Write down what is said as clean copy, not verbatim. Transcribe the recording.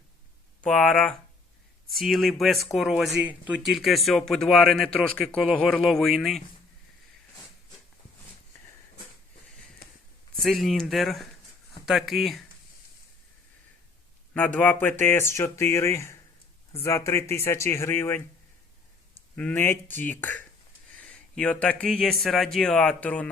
Пара. Цілий, без корозії. Тут тільки все подварене трошки коло горловини. Циліндр такий на 2 ПТС-4 за 3000 гривень. Не тік. І отакий є радіатор.